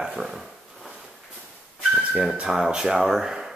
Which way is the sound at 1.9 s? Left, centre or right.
Centre.